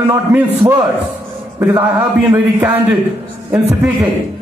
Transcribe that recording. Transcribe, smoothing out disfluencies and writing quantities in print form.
Not mince words, because I have been very candid in speaking.